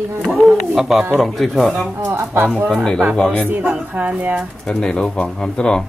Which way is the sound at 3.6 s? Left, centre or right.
Right.